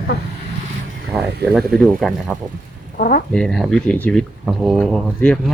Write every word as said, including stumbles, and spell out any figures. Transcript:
ใช่เดี๋ยวเราจะไปดูกันนะครับผม นี่นะครับวิถีชีวิตโอ้โหเรียบง่าย